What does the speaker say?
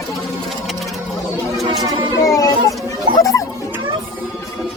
하나, 둘, 셋.